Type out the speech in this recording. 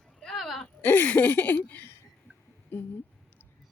Brava.